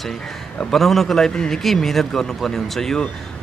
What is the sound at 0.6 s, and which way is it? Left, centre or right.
Speech, centre.